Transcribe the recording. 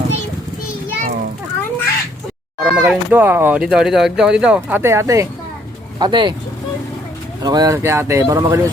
Oh. Para magaling to ah. Oh, dito, dito, dito, dito. Ate, ate. Ate. Ano kaya kay ate? Para magaling.